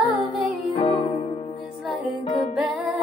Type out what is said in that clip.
Loving you is like a bad.